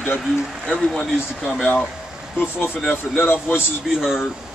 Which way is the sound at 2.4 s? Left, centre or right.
Left.